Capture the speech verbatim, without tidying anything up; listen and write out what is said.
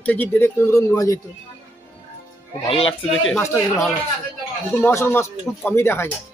KG দেড়েক মতন নেওয়া যেত। খুব ভালো লাগছে দেখে। মাছটা কিন্তু ভালো লাগছে, কিন্তু মহাশোল মাছ খুব কমই দেখা যায়।